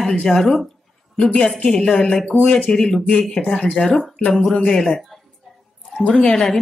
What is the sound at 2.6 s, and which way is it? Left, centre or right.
A man's voice, centre.